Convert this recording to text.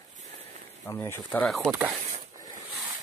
А у меня еще вторая ходка.